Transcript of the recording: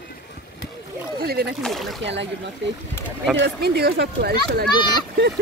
Az Olivérnek mindig vannak ilyen legjobb napjai. Mindig az aktuális a legjobb nap.